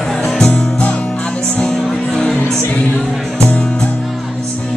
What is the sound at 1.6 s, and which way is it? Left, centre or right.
Music, centre.